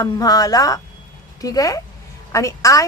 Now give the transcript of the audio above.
आम्हाला, ठीक आहे. आणि आय.